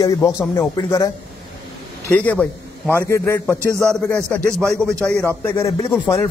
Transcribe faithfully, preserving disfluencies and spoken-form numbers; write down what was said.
अभी बॉक्स हमने ओपन करा है, ठीक है भाई। मार्केट रेट पच्चीस हजार रुपये का इसका। जिस भाई को भी चाहिए राब्ते करें, बिल्कुल फाइनल।